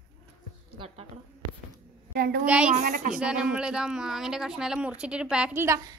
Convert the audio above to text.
ഇതാ നമ്മളിതാ മാങ്ങന്റെ കഷ്ണമെല്ലാം മുറിച്ചിട്ടൊരു പാക്കറ്റിൽ ഇതാ.